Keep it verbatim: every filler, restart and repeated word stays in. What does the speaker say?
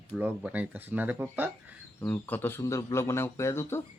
Blog বানাইতাছে না রে পাপা? তুমি কত সুন্দর ব্লগ বানাও, কয়া দু তো।